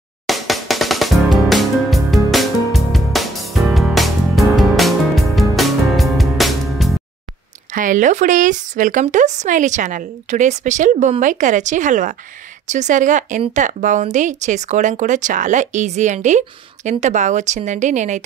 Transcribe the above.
Hello foodies, welcome to Smiley channel. Today special Bombay Karachi halwa. చూసారుగా ఎంత బాగుంది, చేసుకోవడం కూడా చాలా ఈజీ అండి. ఎంత బాగా వచ్చిందండి. నేనైతే